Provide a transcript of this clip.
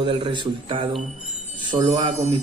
Del resultado, solo hago mi